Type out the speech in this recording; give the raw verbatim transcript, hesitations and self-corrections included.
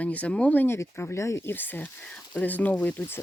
Замовлення відправляю, і все. Але знову йдуть.